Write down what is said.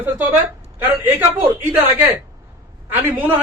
ফেলতে হবে, কারণ এই কাপড় ঈদের আগে আমি মনে হয়।